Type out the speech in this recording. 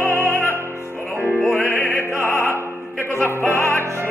Sono un poeta, che cosa faccio?